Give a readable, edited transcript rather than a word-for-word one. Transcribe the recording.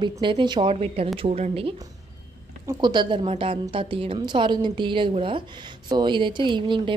బిట్ని అయితే నేను షార్ట్ పెట్టాను చూడండి, కుదరదు అనమాట అంతా తీయడం. సో ఆ రోజు నేను తీయలేదు కూడా. సో ఇదైతే ఈవినింగ్ టైం.